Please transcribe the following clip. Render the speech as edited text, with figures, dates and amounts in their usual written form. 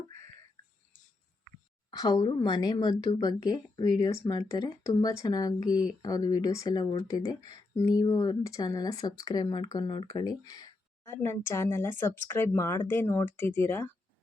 ಅವರು ಮನೆ ಮದ್ದು ಬಗ್ಗೆ ವೀಡಿಯೋಸ್ ಮಾಡ್ತಾರೆ. ತುಂಬ ಚೆನ್ನಾಗಿ ಅವ್ರ ವೀಡಿಯೋಸ್ ಎಲ್ಲ ಓಡ್ತಿದೆ. ನೀವು ಅವ್ರ ಚಾನಲ್ನ ಸಬ್ಸ್ಕ್ರೈಬ್ ಮಾಡ್ಕೊಂಡು ನೋಡ್ಕೊಳ್ಳಿ. ಯಾರು ನನ್ನ ಚಾನಲ್ನ ಸಬ್ಸ್ಕ್ರೈಬ್ ಮಾಡದೆ ನೋಡ್ತಿದ್ದೀರಾ?